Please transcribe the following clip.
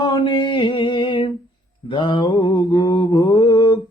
দাও গো।